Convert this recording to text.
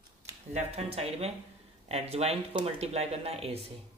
Left hand side में adjoint को multiply करना है ए से।